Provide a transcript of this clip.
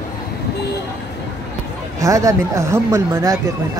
هذا من أهم المناطق، من.